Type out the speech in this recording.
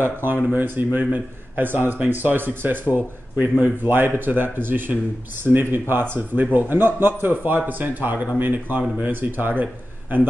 Climate emergency movement has done has been so successful. We've moved Labor to that position, significant parts of Liberal, and not to a 5% target, I mean a climate emergency target. And